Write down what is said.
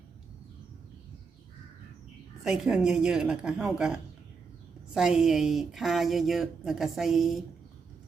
ใส่เครื่องเยอะๆ แล้วก็เฮาก็ใส่ไอ้ข่าเยอะๆ แล้วก็ใส่